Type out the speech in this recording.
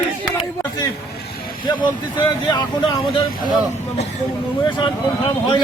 সে বলতেছে যে এখনো আমাদের নমিনেশন কনফার্ম হয়।